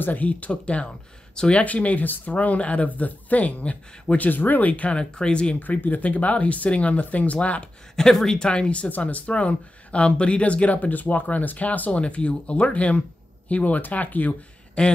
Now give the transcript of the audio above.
That he took down. So he actually made his throne out of the Thing, which is really kind of crazy and creepy to think about. He's sitting on the Thing's lap every time he sits on his throne. But he does get up and just walk around his castle, and if you alert him, he will attack you. And